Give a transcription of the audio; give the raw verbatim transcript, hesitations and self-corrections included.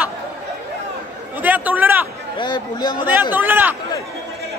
ഉദയ തുള്ളടാ, ഉദയ തുള്ളടാ.